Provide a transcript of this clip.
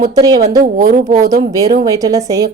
முத்திரையை வந்து ஒருபோதும் வெறும் வயிற்றில் செய்ய.